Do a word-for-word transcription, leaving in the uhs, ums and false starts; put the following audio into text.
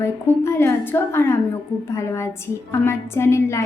খুব ভালো আছো আর আমিও খুব ভালো আছি। আমার চ্যানেল।